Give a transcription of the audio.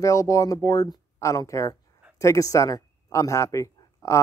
Available on the board. I don't care. Take a center. I'm happy.